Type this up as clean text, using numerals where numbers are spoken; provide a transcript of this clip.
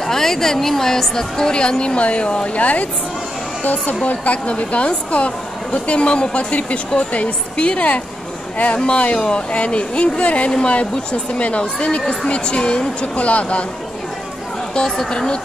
Ajde, nimajo sladkorja, nimajo jajc, to so bolj tak na vegansko. Potem imamo pa tri piškote iz pire, imajo eni ingver, eni imajo bučna semena, ovseni kosmiči in čokolada. To so trenutno.